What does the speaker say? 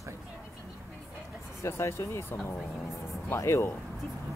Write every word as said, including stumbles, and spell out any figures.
はい。じゃあ最初にその、まあ、絵を。